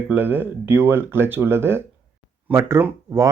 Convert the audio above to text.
உள்ளது, dual clutch உள்ளது மற்றும்.